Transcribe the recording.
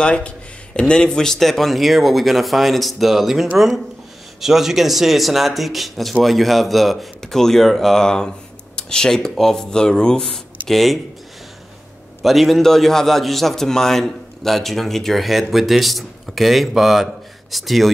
Like. And then if we step on here, what we're gonna find is the living room. So as you can see, it's an attic. That's why you have the peculiar shape of the roof, okay? But even though you have that, you just have to mind that you don't hit your head with this, okay? But still,